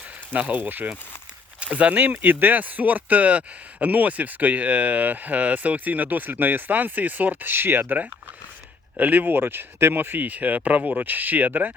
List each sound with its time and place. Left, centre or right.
0.3 s speech: right
1.5 s a sound: right
1.9 s speech: right
9.0 s speech: right
9.9 s speech: right
10.2 s speech: right